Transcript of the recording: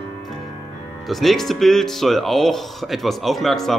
Das nächste Bild soll auch etwas aufmerksam